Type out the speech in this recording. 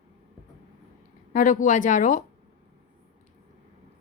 နောက်တစ်ခုကကြတော့